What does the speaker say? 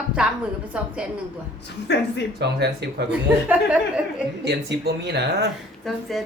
30,000ก็เป็น200,000ตัว 210,000 210,000ข่อยก็งงเหรียญ10บ่มีนะ 200,000